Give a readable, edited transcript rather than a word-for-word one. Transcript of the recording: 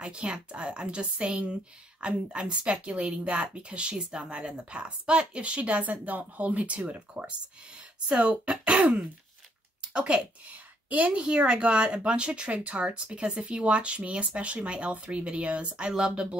I can't, I'm just saying, I'm speculating that because she's done that in the past. But if she doesn't, don't hold me to it, of course. So, okay. In here, I got a bunch of Trig Tarts because if you watch me, especially my L3 videos, I love to